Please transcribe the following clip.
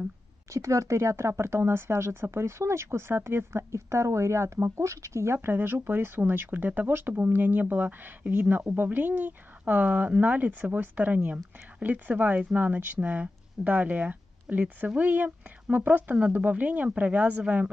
Четвертый ряд раппорта у нас вяжется по рисуночку, соответственно, и второй ряд макушечки я провяжу по рисуночку, для того, чтобы у меня не было видно убавлений на лицевой стороне. Лицевая, изнаночная, далее лицевые. Мы просто над убавлением провязываем.